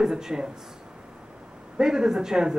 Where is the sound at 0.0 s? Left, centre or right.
Centre.